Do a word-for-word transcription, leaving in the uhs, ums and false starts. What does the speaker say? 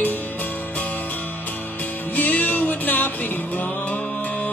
You would not be wrong.